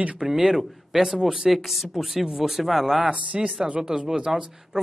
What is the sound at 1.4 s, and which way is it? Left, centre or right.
Speech, centre.